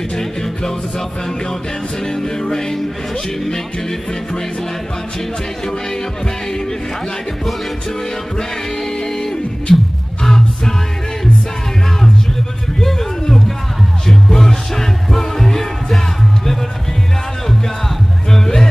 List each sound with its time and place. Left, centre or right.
0.1 s music: centre
2.0 s music: centre
9.7 s music: centre
14.0 s music: centre
18.3 s music: centre